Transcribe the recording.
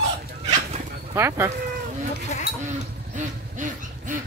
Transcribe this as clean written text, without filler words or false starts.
Pháp hả?